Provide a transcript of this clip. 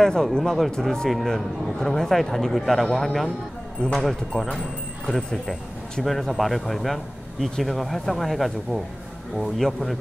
회사에서 음악을 들을 수 있는 뭐 그런 회사에 다니고 있다라고 하면 음악을 듣거나 그랬을 때 주변에서 말을 걸면 이 기능을 활성화해 가지고 뭐 이어폰을.